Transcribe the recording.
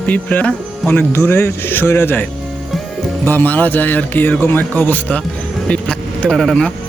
পিঁপড়া অনেক দূরে সরে যায় বা মারা যায় আর কি, এরকম এক অবস্থা, পিঁপড়া থাকতে পারে না।